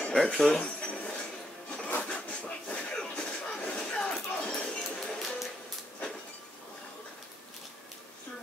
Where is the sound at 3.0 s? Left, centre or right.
Centre.